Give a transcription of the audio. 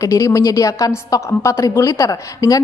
Kediri menyediakan stok 4.000 liter dengan